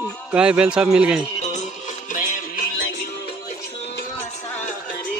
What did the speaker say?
गाय बैल सब मिल गए।